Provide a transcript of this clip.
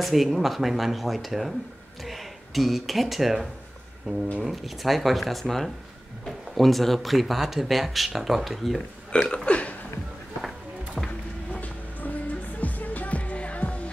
Deswegen macht mein Mann heute die Kette. Ich zeige euch das mal. Unsere private Werkstatt heute hier.